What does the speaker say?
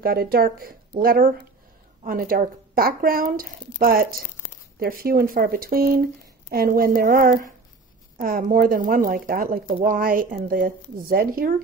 Got a dark letter on a dark background, but they're few and far between. And when there are more than one like that, like the Y and the Z here.